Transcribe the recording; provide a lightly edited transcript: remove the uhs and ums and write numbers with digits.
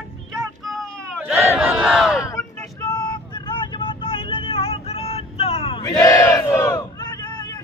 जय मल्हार. पुण्यश्लोक राजमाता अहिल्यादेवी होळकरांचा विजय असो. राजा.